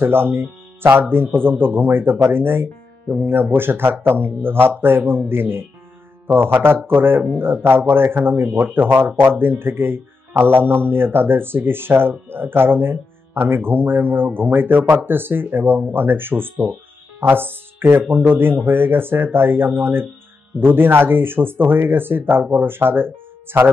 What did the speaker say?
আমি 4 দিন পর্যন্ত ঘুমাইতে পারি নাই, বসে থাকতাম রাত্রে এবং দিনে। তো হঠাৎ করে তারপরে এখানে আমি ভর্তি হওয়ার পর দিন থেকেই আল্লাহর নাম নিয়ে তাদের চিকিৎসার কারণে আমি ঘুমাইতেও পারতেছি এবং অনেক সুস্থ। আজকে 15 দিন হয়ে গেছে, তাই আমি অনেক দুদিন আগেই সুস্থ হয়ে গেছি। তারপরে সাড়ে সাড়ে।